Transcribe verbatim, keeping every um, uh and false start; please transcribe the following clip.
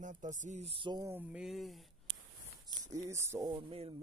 Nata six cent mille, six cent mille.